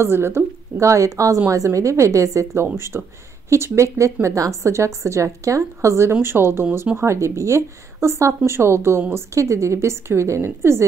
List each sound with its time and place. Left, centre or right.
0.0 s a woman's voice: right
2.9 s speech: right
3.4 s a woman's voice: right